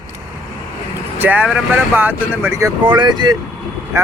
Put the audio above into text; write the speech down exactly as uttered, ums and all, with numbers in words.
ചേവരമ്പലം ഭാഗത്തുനിന്ന് medical college.